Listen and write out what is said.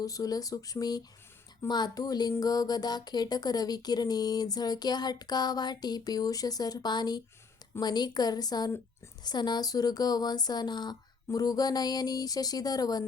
सुलसुक्ष्मी मातुलिंग गदा खेटक रविकिरणी झळके हटका वाटी पियुष सरपाणी मणिकर्सना सुरगवसना मृगनयनी शशिधर.